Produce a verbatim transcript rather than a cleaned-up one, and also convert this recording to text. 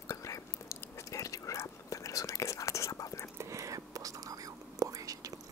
Który stwierdził, że ten rysunek jest arcyzabawny, postanowił powiesić.